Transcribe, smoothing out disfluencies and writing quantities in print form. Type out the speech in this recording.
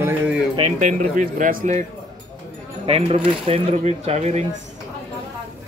10 10 rupees bracelet, 10 rupees, 10 rupees chavi rings.